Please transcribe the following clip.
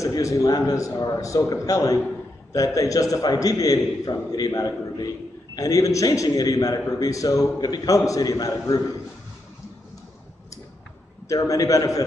Of using lambdas are so compelling that they justify deviating from idiomatic Ruby and even changing idiomatic Ruby so it becomes idiomatic Ruby. There are many benefits.